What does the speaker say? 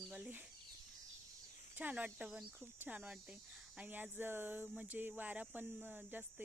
भले छान वाटतं, पण खूप छान वाटते. आणि आज म्हणजे वारा पण जास्त.